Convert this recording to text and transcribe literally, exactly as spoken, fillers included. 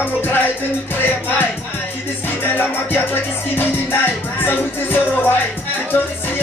Mo cry then we cry pie. Ke di skimela mapiatla ke skimi di nine. Sa botse zero why. Ke tlo.